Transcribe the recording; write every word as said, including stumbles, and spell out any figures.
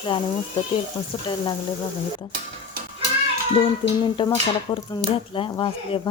आणि मस्त तेल पण सुटायला लागले बघा इथं. दोन तीन मिनटं मसाला परतून घेतलाय, वास लय.